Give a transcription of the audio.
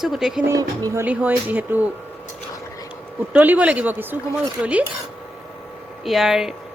গোটেইখিনি মিহলি হৈ যিহেতু উতলিব লাগিব, কিছু সময় উতলি ইয়াৰ।